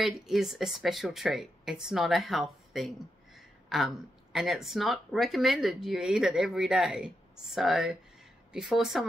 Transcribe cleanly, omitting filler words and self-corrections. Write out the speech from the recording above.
Is a special treat. It's not a health thing. And it's not recommended you eat it every day. So before someone